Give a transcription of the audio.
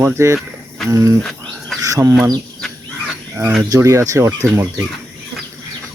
সমাজের সম্মান জড়িয়ে আছে অর্থের মধ্যেই।